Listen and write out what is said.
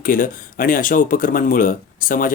केलं आणि अशा उपक्रमांमुळं समाजात.